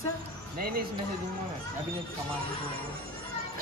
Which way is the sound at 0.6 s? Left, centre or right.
Right.